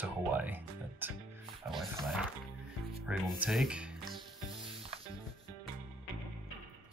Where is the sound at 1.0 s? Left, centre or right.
Centre.